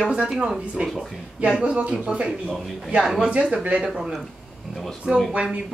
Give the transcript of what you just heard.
There was nothing wrong with his He was legs. Walking. Yeah, he was walking perfectly. Normally and grooming. Yeah, it was Just the bladder problem. It was grooming. So When we